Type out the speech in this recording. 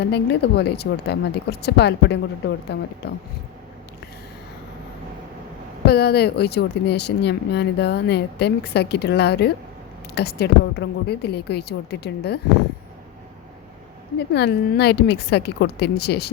അല്ലെങ്കിൽ ഇതുപോലെ ഒഴിച്ച് കൊടുത്താൽ മതി. കുറച്ച് പാൽപ്പൊടിയും കൂടി ഇട്ട് കൊടുത്താൽ മതി കേട്ടോ. അപ്പോൾ അത് ഒഴിച്ച് കൊടുത്തതിന് ശേഷം ഞാനിതാ നേരത്തെ മിക്സ് ആക്കിയിട്ടുള്ള ആ ഒരു കസ്റ്റേർഡ് പൗഡറും കൂടി ഇതിലേക്ക് ഒഴിച്ച് കൊടുത്തിട്ടുണ്ട്. എന്നിട്ട് നന്നായിട്ട് മിക്സാക്കി കൊടുത്തതിന് ശേഷം.